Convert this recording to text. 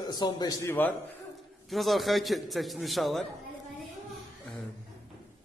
Son beşliyi var. Biraz arxaya çəkin uşaqlar.